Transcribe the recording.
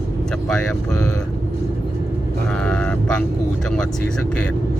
จะไปอำเภอ ปางกู่จังหวัดศรีสะเกษ